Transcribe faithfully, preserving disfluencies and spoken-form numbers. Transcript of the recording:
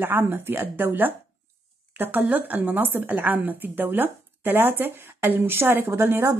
العامة في الدولة، تقلد المناصب العامة في الدولة. ثلاثة، المشاركة، بضلني رابط.